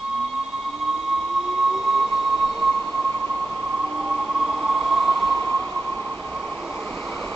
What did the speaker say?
(no speech)